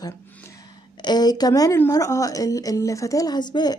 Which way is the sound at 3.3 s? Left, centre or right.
Left.